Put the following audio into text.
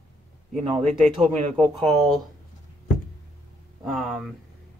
You know, they told me to go call.